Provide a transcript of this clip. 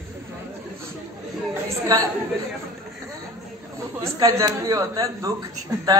इसका जन्म भी होता है दुख।